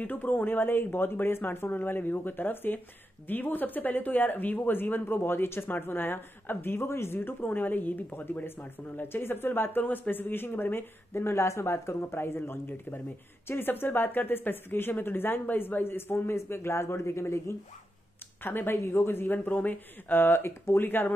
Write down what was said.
Z2 Pro होने वाला एक बहुत ही बढ़िया स्मार्टफोन होने वाले वीवो की तरफ से। वीवो सबसे पहले तो यार वीवो का Z1 Pro बहुत ही अच्छा स्मार्टफोन आया। अब वीवो का Z2 Pro होने वाले ये भी बहुत ही बड़े स्मार्टफोन होने वाला है। चलिए सबसे पहले बात करूंगा स्पेसिफिकेशन के बारे में, then मैं लास्ट में बात करूंगा price and launch date के बारे में। चलिए सबसे पहले बात करते हैं स्पेसिफिकेशन में। तो डिजाइन वाइज इस फोन में इस पर ग्लास बॉडी देखने मिलेगी हमें भाई। वीवो के Z1 Pro में एक पॉलीकार्बोनेट।